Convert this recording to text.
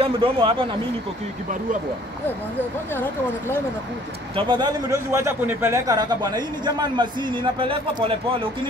Mdomo hapa na mimi niko kibarua bwana. Eh, manze, fanya haraka bwana, client anakuja. Tafadhali mdozi, wacha kunipeleka haraka bwana. Hii ni German machine inapelekwa polepole. Ukini